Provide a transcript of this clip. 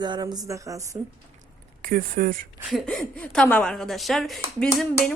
Aramızda kalsın. Küfür. Tamam arkadaşlar. Benim.